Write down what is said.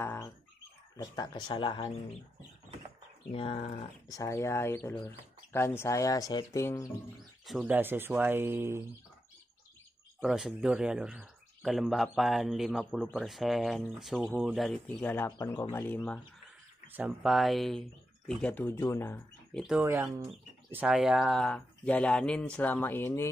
Letak kesalahannya saya itu lur. Kan saya setting sudah sesuai prosedur ya lur. Kelembapan 50%, suhu dari 38,5 sampai 37. Nah, itu yang saya jalanin selama ini.